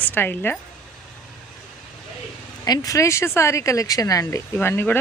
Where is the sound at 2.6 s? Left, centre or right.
Left.